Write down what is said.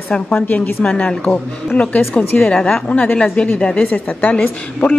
San Juan Tianguismanalco, por lo que es considerada una de las vialidades estatales por la